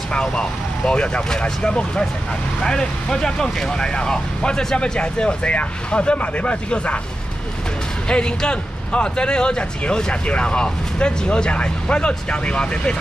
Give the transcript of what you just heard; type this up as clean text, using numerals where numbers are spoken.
一包无？无要条过来，时间无去歹势来。来咧，我这讲者吼来啦吼，我这啥欲食的这偌济啊？吼，这嘛袂歹，这叫啥？虾仁卷，吼，真的好食，钱好食对啦吼，这钱好食来，我阁一条卖偌济？